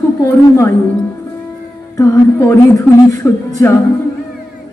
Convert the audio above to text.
পরমায়ু, তারপরে ধূলি শয্যা।